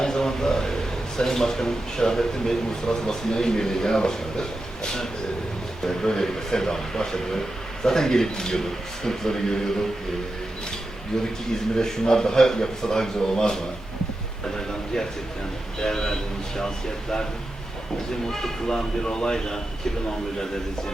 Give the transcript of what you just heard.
Aynı zamanda Sayın Başkanım Şerafettin Bey Uluslararası Basın Yayın Birliği Genel Başkanı'dır. Böylelikle sevdamız başladı. Zaten gelip gidiyorduk, sıkıntıları görüyorduk. Diyorduk ki İzmir'e şunlar daha yapılsa daha güzel olmaz mı? Adaylarımız gerçekten değer verdiğimiz şahsiyetlerdir. Bizi mutlu kılan bir olay da 2011'de de bizim.